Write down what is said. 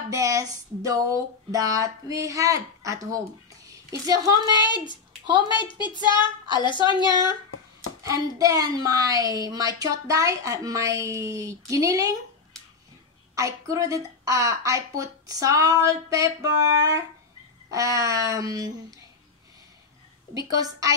Best dough that we had at home. It's a homemade pizza a la Sonia. And then my chotdai, my giniling, I crude it, I put salt, pepper, because I